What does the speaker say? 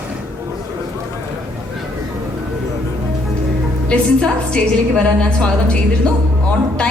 Listin sir സ്റ്റേജിലേക്ക് വരാൻ ഞാൻ സ്വാഗതം ചെയ്തിരുന്നു. ഓൺ.